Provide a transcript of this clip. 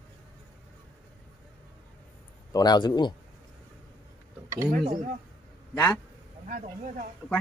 Tổ nào giữ nhỉ? Tổ kia mới giữ. Dạ. Còn hai tổ nữa sao?